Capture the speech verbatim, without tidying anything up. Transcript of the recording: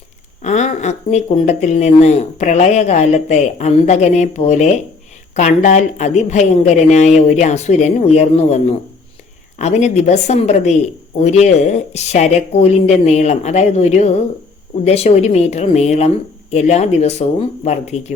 ആ അഗ്നികുണ്ഡത്തിൽ നിന്ന് പ്രളയകാലത്തെ അന്തകനെ പോലെ കണ്ടാൽ അതിഭയങ്കരനായ ഒരു അസുരൻ ഉയർന്നു വന്നു. അവന് ദിവസം പ്രതി ഒരു ശരക്കോലിന്റെ നീളം, അതായത് ഒരു ഉദ്ദേശം ഒരു മീറ്റർ നീളം എല്ലാ ദിവസവും വർദ്ധിക്കും.